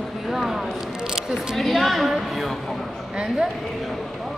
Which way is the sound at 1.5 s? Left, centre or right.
Centre.